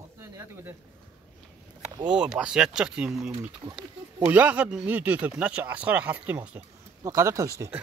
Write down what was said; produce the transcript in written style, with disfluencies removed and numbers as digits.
Одоо энэ яадаг вэ? Оо, бас ядчих тийм юм мэдэхгүй. Оо, яахад миний дээр тавьж наа чи асгаараа халт юм байна. Газар тавь штэ.